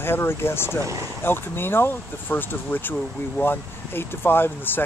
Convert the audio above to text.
Header against El Camino, the first of which we won 8-5, and the second.